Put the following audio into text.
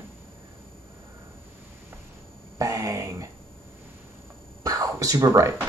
Bang. Super bright.